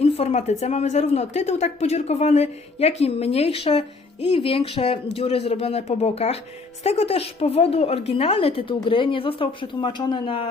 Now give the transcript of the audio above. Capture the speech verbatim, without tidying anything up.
Informatyce. Mamy zarówno tytuł tak podziurkowany, jak i mniejsze i większe dziury zrobione po bokach. Z tego też powodu oryginalny tytuł gry nie został przetłumaczony na